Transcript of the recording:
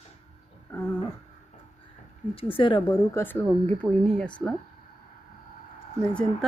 చూసారా బరువుకు అసలు వంగిపోయినాయి అసలు. మెజంతా.